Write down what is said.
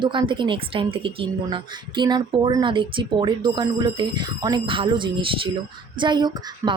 দোকান থেকে next time থেকে কিনবো না। কেনার পর না দেখছি পরের দোকানগুলোতে অনেক ভালো জিনিস ছিল। যাই হোক।